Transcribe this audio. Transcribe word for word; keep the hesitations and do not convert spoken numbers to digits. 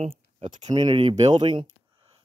At the community building.